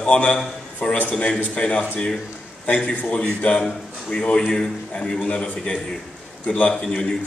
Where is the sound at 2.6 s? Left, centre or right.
Left.